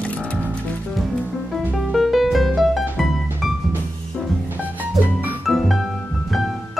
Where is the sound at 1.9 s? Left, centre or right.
Centre.